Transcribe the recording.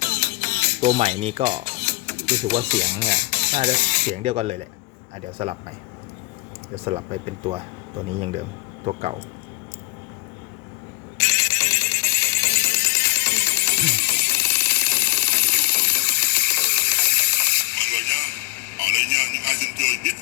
ตัวใหม่นี้ก็ รู้สึกว่าเสียงเนี่ยน่าจะเสียงเดียวกันเลยแหละอ่ะเดี๋ยวสลับใหม่ เดี๋ยวสลับไปเป็นตัวนี้อย่างเดิมตัวเก่า Mọi người nhá, ở đây nhá, những ai dân chơi biết.